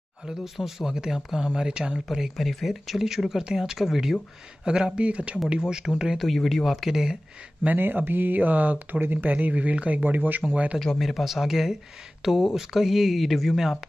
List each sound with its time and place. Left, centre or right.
0.2 s speech: centre
2.3 s speech: centre
4.6 s speech: centre
5.0 s speech: right
5.7 s speech: centre
6.1 s speech: centre
6.7 s speech: centre
7.8 s speech: right
10.0 s speech: right
10.5 s speech: right
11.0 s speech: centre